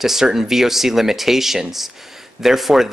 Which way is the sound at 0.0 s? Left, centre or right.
Centre.